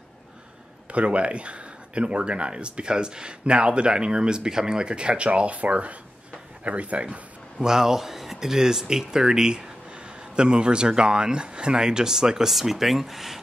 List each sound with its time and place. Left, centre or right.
0.9 s speech: right
7.6 s a man's voice: centre
9.9 s a man's voice: right
12.4 s speech: centre